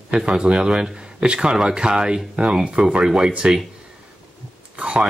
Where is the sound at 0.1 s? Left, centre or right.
Centre.